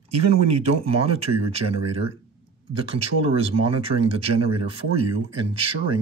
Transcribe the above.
Even when you don't monitor your generator, the controller is monitoring the generator for you, ensuring